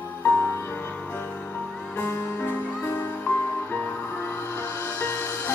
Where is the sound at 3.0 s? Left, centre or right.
Left.